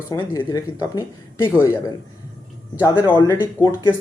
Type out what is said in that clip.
সময় ধীরে ধীরে কিন্তু আপনি ঠিক হয়ে যাবেন। যাদের already court case